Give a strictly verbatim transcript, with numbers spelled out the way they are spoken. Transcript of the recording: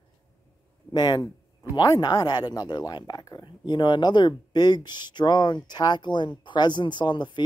Man, why not add another linebacker? You know, another big, strong tackling presence on the field.